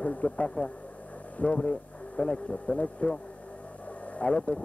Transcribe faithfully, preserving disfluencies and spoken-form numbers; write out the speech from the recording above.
El que pasa sobre Tonecho. Tonecho a López.